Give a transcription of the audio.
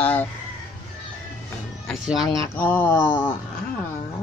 Aswang ako.